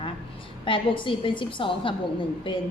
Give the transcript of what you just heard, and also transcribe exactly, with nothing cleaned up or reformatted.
แปดบวกสี่เป็น สิบสอง ค่ะ บวก หนึ่ง เป็น